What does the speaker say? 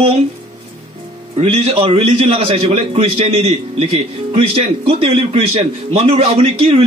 Religion laga saise koile Christianity likhi. Christian, kote hoile Christian. Manu para apuni ki